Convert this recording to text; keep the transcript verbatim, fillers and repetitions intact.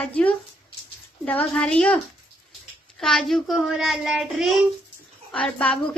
काजू दवा खा रही हो? काजू को हो रहा है लेटरिन और बाबू।